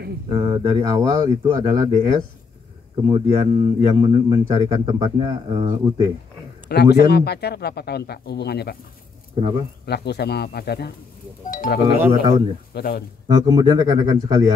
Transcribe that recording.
Dari awal itu adalah DS, kemudian yang mencarikan tempatnya UT. Pelaku kemudian sama pacar berapa tahun, Pak, hubungannya, Pak? Kenapa? Pelaku sama pacarnya berapa tahun? 2 tahun ya. 2 tahun. Kemudian rekan-rekan sekalian.